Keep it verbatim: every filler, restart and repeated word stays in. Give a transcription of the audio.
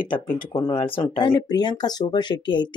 తప్పించుకోవాల్సి ఉంటుంది. ప్రియాంక శోభా శెట్టి అయితే.